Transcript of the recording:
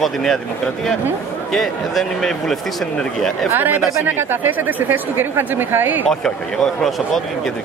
Τη Νέα Δημοκρατία και δεν είμαι βουλευτής εν ενεργεία. Άρα έπρεπε να καταθέσετε στη θέση του κυρίου Χατζημιχαήλ. Όχι, όχι. Εγώ εκπροσωπώ την κεντρική.